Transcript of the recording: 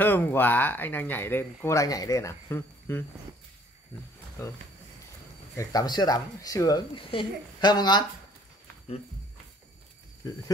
Thơm quá, anh đang nhảy lên, cô đang nhảy lên à? Được tắm sữa tắm, sướng. Thơm không con?